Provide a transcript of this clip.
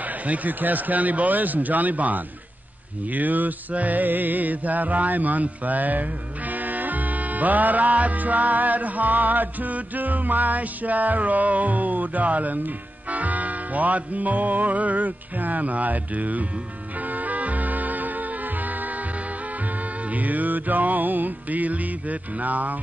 Thank you, Cass County Boys and Johnny Bond. You say that I'm unfair, but I've tried hard to do my share, oh, darling. What more can I do? You don't believe it now.